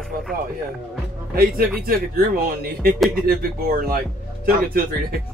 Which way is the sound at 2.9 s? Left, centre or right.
Centre.